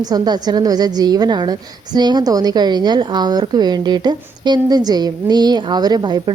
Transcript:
സ്വന്തം അച്ഛനെന്ന് വെച്ചാൽ ജീവനാണ്. സ്നേഹം തോന്നിക്കഴിഞ്ഞാൽ അവർക്ക് വേണ്ടിയിട്ട് എന്തും ചെയ്യും. നീ അവരെ ഭയപ്പെടു.